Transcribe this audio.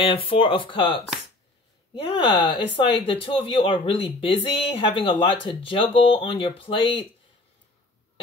And Four of Cups. Yeah, it's like the two of you are really busy, having a lot to juggle on your plate.